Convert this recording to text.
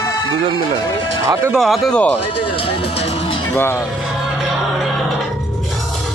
দুজন মিলে হাতে ধর, হাতে ধর। বাস।